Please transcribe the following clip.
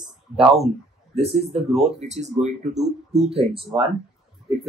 Down, this is the growth which is going to do two things. One, it